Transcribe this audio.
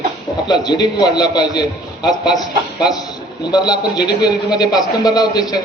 आपला GDP वाढला पाहिजे. आज 5 नंबरला आपण GDP मध्ये 5 नंबरला आहोत देशात.